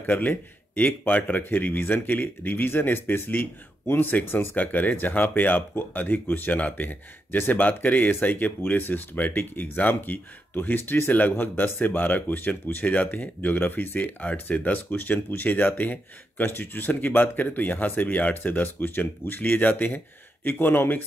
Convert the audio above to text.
कर ले, एक पार्ट रखे रिवीजन के लिए। रिवीजन स्पेशली उन सेक्शंस का करें जहां पे आपको अधिक क्वेश्चन आते हैं। जैसे बात करें एसआई के पूरे सिस्टमेटिक एग्जाम की, तो हिस्ट्री से लगभग 10 से 12 क्वेश्चन पूछे जाते हैं, ज्योग्राफी से 8 से 10 क्वेश्चन पूछे जाते हैं, कॉन्स्टिट्यूशन की बात करें तो यहाँ से भी 8 से 10 क्वेश्चन पूछ लिए जाते हैं, इकोनॉमिक्स।